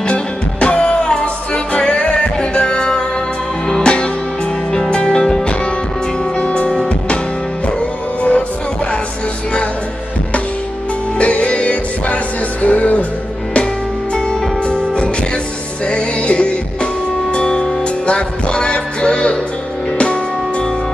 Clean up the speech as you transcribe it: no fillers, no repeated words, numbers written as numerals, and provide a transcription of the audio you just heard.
Wants to break me down. Oh, twice as much, ain't twice as good. And can't sustain like one half good.